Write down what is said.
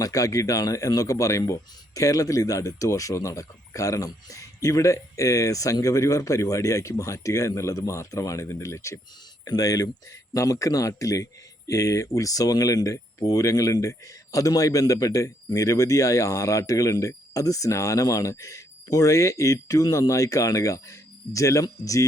കണക്കാക്കിയിട്ടാണ് എന്നൊക്കെ പറയുമ്പോൾ കേരളത്തിൽ ഇത് അടുത്ത വർഷവും നടക്കും. കാരണം ഇവിടെ സംഘപരിവാർ പരിപാടിയാക്കി മാറ്റുക എന്നുള്ളത് മാത്രമാണ് ഇതിന്റെ ലക്ഷ്യം. എന്തായാലും നമുക്ക് നാട്ടിൽ ഉത്സവങ്ങളുണ്ട്, പൂരങ്ങളുണ്ട്, അതുമായി ബന്ധപ്പെട്ട് നിരവധിയായ ആറാട്ടുകളുണ്ട്. അത് സ്നാനമാണ്. പുഴയെ ഏറ്റവും നന്നായി കാണുക, ജലം.